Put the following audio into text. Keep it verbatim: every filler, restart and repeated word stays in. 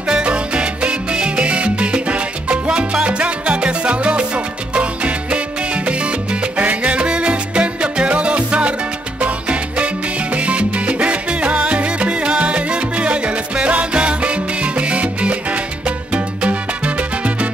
Con el hippie, hippie, high. Juan Pachanga, que sabroso. Con el hippie, hippie. En el Village Game yo quiero gozar. Con el hippie, hippie, hippie high, hippie high, hippie high, el Esmeralda. Hippie, hippie, high.